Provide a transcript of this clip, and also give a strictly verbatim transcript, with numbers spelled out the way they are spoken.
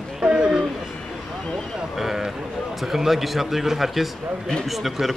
Ee, takımda geçen haftaya göre herkes bir üstüne koyarak.